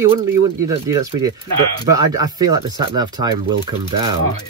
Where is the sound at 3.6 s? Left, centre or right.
Right.